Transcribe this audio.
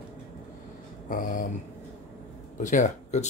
But yeah, good.